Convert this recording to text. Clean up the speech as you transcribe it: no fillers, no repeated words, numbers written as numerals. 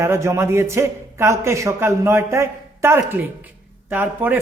যারা জমা দিয়েছে কালকে সকাল 9টায় তার ক্লিক। তারপরে।